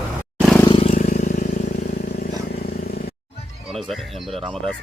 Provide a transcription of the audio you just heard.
வணக்கம் சார், என் பேர் ராமதாஸ்.